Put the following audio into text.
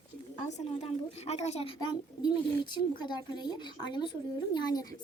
Al sana oradan bu. Arkadaşlar, ben bilmediğim için bu kadar parayı anneme soruyorum. Yani.